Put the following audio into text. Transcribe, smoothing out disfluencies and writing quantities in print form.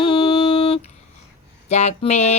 จากแม่